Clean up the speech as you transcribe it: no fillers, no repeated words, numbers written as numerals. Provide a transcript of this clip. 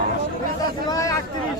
ভাই 38।